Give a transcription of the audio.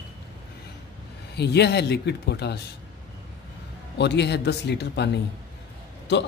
यह है liquid potash और यह है 10 लीटर पानी। तो।